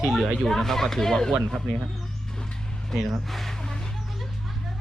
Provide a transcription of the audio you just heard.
ที่เหลืออยู่นะครับ ก็ถือว่าอ้วนครับนี่ครับ นี่นะครับ